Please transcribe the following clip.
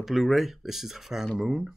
Blu-ray, this is Havana Moon.